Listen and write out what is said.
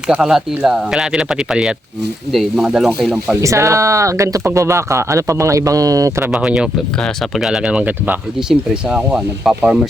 Kakalahati lang. Kalahati lang pati palyat. Hindi, mga 2 kilong palyat. Sa ganito pagbabaka, ano pa mga ibang trabaho nyo sa pag-aalaga ng mga ganito baka? Eh di siyempre sa ako, nagpa-farmer.